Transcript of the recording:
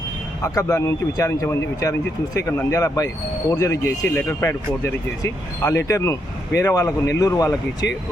అక్క దాని నుంచి విచారించి చూస్తే ఇక్కడ నంద్యాల అబ్బాయి ఫోర్జరీ చేసి, letter pad forgery చేసి ఆ లెటర్ను వేరే వాళ్ళకు, నెల్లూరు వాళ్ళకి ఇచ్చి.